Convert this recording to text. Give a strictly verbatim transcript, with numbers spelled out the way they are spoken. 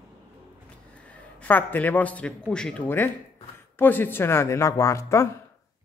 Fatte le vostre cuciture, posizionate la quarta.